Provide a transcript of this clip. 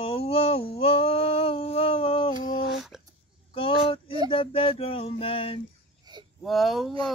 Whoa, whoa, whoa, whoa, whoa. Caught in the bad romance. Whoa, whoa.